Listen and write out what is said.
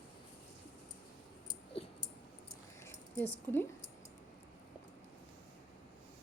వేసుకుని.